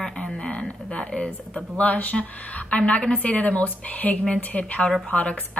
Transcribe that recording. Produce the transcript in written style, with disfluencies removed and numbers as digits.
And then that is the blush. I'm not gonna say they're the most pigmented powder products.